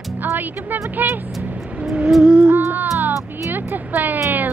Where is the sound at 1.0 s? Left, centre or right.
Right.